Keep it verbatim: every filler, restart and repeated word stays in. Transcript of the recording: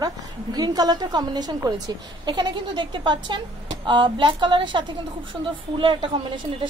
Green কালারটার combination করেছি। এখানে কিন্তু দেখতে পাচ্ছেন ব্ল্যাক কালারের সাথে কিন্তু খুব সুন্দর ফুলের একটা কম্বিনেশন। এটা।